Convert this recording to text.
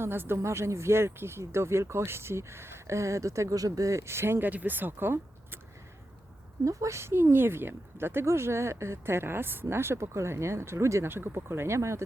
Nas do marzeń wielkich i do wielkości, do tego, żeby sięgać wysoko? No właśnie nie wiem, dlatego że teraz nasze pokolenie, znaczy ludzie naszego pokolenia mają te